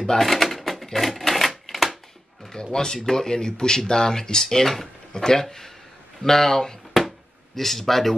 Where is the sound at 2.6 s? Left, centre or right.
Centre.